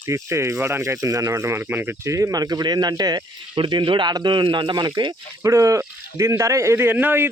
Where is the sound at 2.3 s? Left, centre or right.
Right.